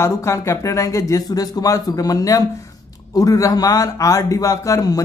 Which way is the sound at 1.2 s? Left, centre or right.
Left.